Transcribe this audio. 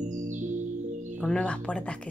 con nuevas puertas que